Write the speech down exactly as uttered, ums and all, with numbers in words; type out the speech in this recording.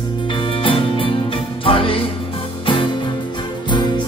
Tiny.